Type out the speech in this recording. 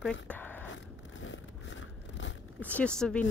Creek. It used to be.